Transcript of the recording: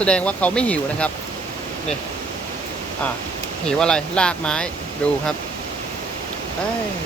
แสดงว่าเขาไม่หิวนะครับ นี่ หิวอะไรลากไม้ดูครับ เอ้ย